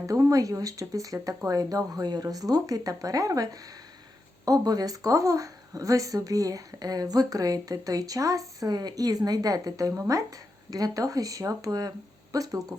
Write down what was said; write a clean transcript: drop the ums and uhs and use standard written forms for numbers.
Думаю, що після такої довгої розлуки та перерви обов'язково ви собі викроїте той час і знайдете той момент для того, щоб поспілкуватися.